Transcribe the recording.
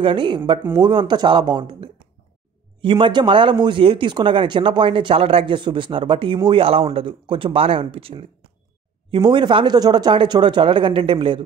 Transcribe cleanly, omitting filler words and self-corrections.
కానీ but movie అంతా చాలా బాగుంటుంది. ఈ మధ్య మలయాళం మూవీస్ ఏవి తీసుకున్నా కానీ చిన్న పాయింట్ని చాలా డ్రాక్ చేసి చూపిస్తున్నారు. బట్ ఈ మూవీ అలా ఉండదు, కొంచెం బాగానే అనిపించింది. ఈ మూవీని ఫ్యామిలీతో చూడొచ్చా అంటే చూడొచ్చు, అడల్ట్ కంటెంట్ ఏం లేదు.